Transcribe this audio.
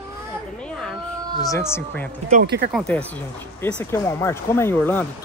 Eu também acho. 250. Então, o que que acontece, gente? Esse aqui é o Walmart. Como é em Orlando,